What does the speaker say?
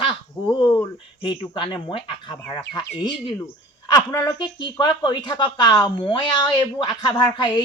হ'ল। সেইটো কাৰণে মই আশা ভৰসা এৰি দিলোঁ। আপোনালোকে কি কয় কৰি থাকক আৰু, মই আৰু এইবোৰ আশা ভৰসা এৰি।